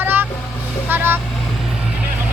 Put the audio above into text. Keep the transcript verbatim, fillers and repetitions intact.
อดออกถอดออก